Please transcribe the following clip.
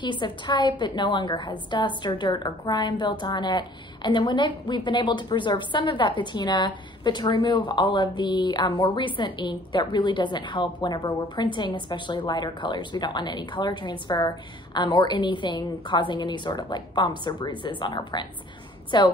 Piece of type. It no longer has dust or dirt or grime built on it. And then when we've been able to preserve some of that patina, but to remove all of the more recent ink that really doesn't help whenever we're printing, especially lighter colors. We don't want any color transfer or anything causing any sort of like bumps or bruises on our prints. So.